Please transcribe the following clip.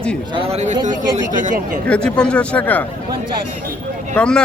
KG 50 টাকা। 50। কম না?